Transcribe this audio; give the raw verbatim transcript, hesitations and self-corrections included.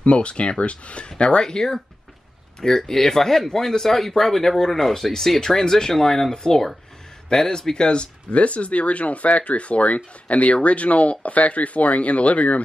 Most campers. Now right here, here, if I hadn't pointed this out, you probably never would have noticed it. You see a transition line on the floor. That is because this is the original factory flooring, and the original factory flooring in the living room